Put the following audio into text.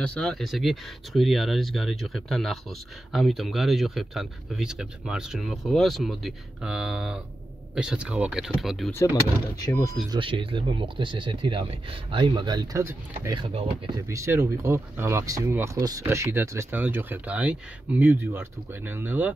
ესე იგი ცხვირი არ არის გარე ჯოხებთან ახლოს. ამიტომ გარე ჯოხებთან ვიწყებთ მარცხნივ მოხვევას. მოდი ესაც გავაკეთოთ, მოდი უცებ, მაგალითად შემოსვლის დროს შეიძლება მოხდეს ესეთი რამე. აი მაგალითად, ეხა გავაკეთებ ისე, რომ ვიყო მაქსიმუმ ახლოს შიდა წრესთან და ჯოხებთან. აი მივდივართ უკვე ნელ-ნელა.